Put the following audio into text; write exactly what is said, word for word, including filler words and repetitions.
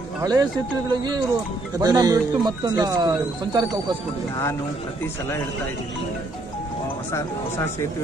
ಹಳೆಯ ಸೇತುವೆಗಳಿಗೆ ಇವರು ಬಣ್ಣ ಬಿಟ್ಟು ಮತ್ತೆ ಸಂಚಾರಕ್ಕೆ ಅವಕಾಶ ಕೊಟ್ಟಿದ್ದಾರೆ. ನಾನು ಪ್ರತಿ ಸಲ ಹೇಳ್ತಾ ಇದ್ದೀನಿ, ಹೊಸ ಹೊಸ ಸೇತುವೆ.